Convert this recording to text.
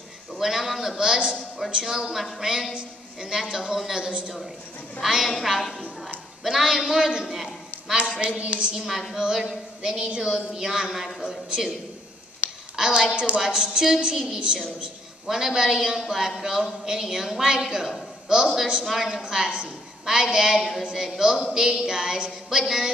But when I'm on the bus or chilling with my friends, then that's a whole nother story. I am proud to be black, but I am more than that. My friends need to see my color. They need to look beyond my color too. I like to watch two TV shows, one about a young black girl and a young white girl. Both are smart and classy. My dad knows that both date guys, but none of